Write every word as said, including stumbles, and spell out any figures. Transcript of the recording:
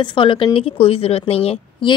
Follow करने की कोई ज़रूरत नहीं है। ये।